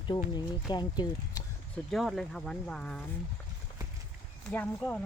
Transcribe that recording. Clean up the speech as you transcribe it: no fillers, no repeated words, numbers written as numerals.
จุ่มอย่างนี้แกงจืดสุดยอดเลยค่ะหวานหวานๆยำก็